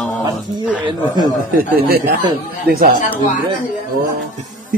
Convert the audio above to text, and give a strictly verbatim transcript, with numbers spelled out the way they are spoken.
Kieu. Desa. Oh.